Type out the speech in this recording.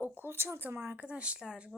Okul çantam arkadaşlar.